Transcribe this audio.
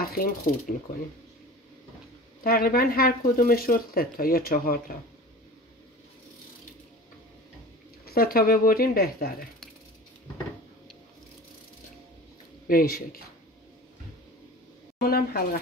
ضخیم خورد می‌کنیم. تقریبا هر کدومش رو 3 تا یا 4 تا. 3 تا ببرین بهتره. به این شکل. اونم حلقه.